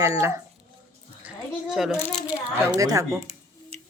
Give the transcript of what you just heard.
মেলা। চলো সঙ্গে থাকো।